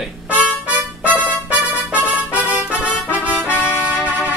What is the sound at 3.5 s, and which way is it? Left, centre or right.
Music, left.